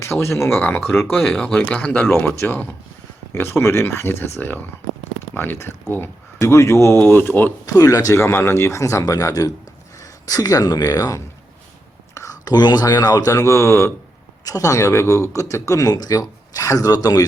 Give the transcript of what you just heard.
캐오신 건가 아마 그럴 거예요. 그러니까 한 달 넘었죠. 그러니까 소멸이 많이 됐어요. 많이 됐고. 그리고 요 토요일날 제가 만난 이 황산벌이 아주 특이한 놈이에요. 동영상에 나올 때는 그 초상엽의 그 끝에 끝 잘 들었던 거.